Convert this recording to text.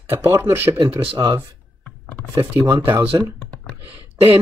A partnership interest of 51,000. Then